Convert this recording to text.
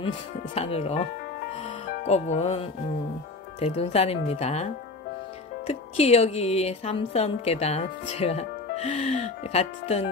산으로 꼽은 대둔산입니다. 특히 여기 삼선 계단 제가 같은.